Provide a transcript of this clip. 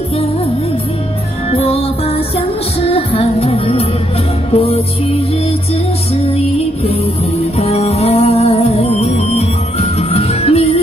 改，我把相思海，过去日子是一片空白。你。